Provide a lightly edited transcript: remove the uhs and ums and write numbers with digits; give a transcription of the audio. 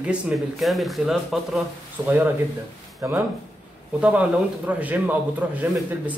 الجسم بالكامل خلال فترة صغيرة جدا. تمام. وطبعا لو انت بتروح جيم أو بتروح جيم بتلبس.